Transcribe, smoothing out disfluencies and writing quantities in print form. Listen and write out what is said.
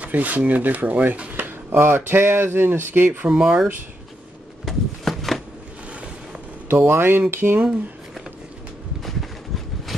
Facing a different way. Taz in Escape from Mars. The Lion King.